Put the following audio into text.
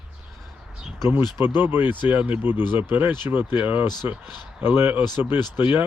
Комусь подобається, я не буду заперечувати, але особисто я.